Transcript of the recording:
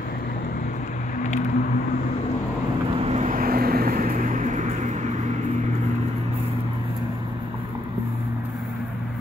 (no speech)